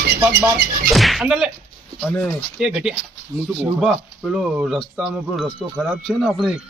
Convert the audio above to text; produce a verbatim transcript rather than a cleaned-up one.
પગ બાર અંદર લે. અને એ ઘટિયા, હું શું કહું? શિવભા, પેલો રસ્તામાં પેલો રસ્તો ખરાબ છે ને આપણે.